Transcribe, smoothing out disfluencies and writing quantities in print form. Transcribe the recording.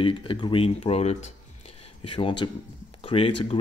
A green product. If you want to create a